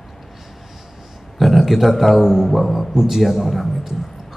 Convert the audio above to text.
Karena kita tahu bahwa pujian orang itu.